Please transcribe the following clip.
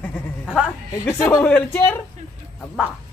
Ha? Eh, gusto mo wheelchair? Aba.